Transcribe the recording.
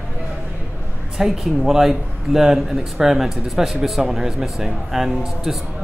Taking what I learned and experimented, especially with Someone Here Is Missing, and just